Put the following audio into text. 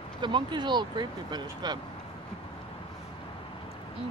The monkey's a little creepy, but it's good.